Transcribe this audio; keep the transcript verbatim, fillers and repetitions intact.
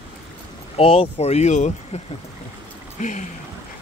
All for you.